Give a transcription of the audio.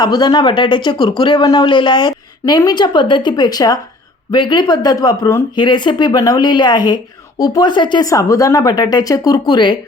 साबुदाणा बटाट्याचे कुरकुरे बनवलेले आहेत. नेहमीच्या पद्धतीपेक्षा वेगळी पद्धत वापरून ही रेसिपी बनवलेली आहे. उपवासाचे साबुदाणा बटाट्याचे कुरकुरे.